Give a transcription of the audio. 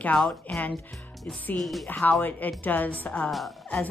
Out and see how it does as